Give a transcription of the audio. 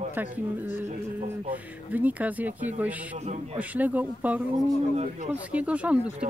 Takim wynika z jakiegoś oślego uporu polskiego rządu, który